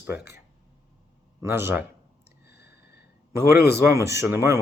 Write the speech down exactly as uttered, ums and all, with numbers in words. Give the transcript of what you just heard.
Безпеки. На жаль. Ми говорили з вами, що не маємо.